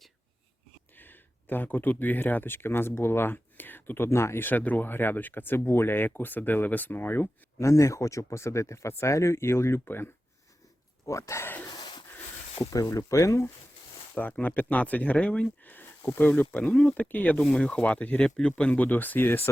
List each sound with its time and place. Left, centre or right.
0.9 s speech: left
7.6 s speech: left
11.0 s speech: left
11.7 s wheeze: left
12.7 s speech: left
14.4 s speech: left